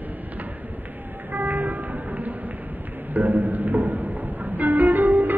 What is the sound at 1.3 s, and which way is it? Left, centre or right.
Music, right.